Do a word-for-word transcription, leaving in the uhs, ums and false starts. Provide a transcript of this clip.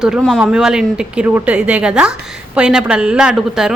మా మమ్మీ వాళ్ళ ఇంటికి రూట్ ఇదే కదా, పోయినప్పుడల్లా అడుగుతారు.